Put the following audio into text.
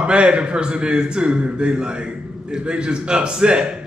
Mad the person is too. If they just upset.